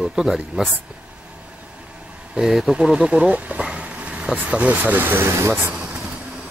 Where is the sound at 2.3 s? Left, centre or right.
Centre; by 5.2 s right.